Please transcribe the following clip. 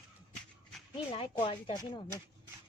มีหลายกว่าอยู่จ้ะพี่น้องเนี่ย